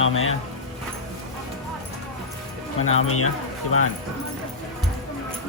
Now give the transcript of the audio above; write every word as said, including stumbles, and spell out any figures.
เอาไหมอะ มะนาวมีนะที่บ้าน